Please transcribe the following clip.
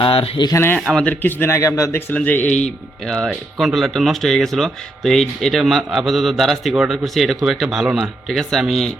আর এখানে আমাদের কিছুদিন আগে আপনারা দেখছিলেন যে এই কন্ট্রোলারটা নষ্ট হয়ে গেছিলো। তো এটা আপাতত দারাজ থেকে অর্ডার করছি, এটা খুব একটা ভালো না, ঠিক আছে। আমি